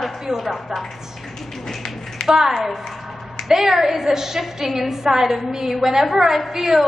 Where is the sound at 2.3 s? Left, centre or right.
Centre.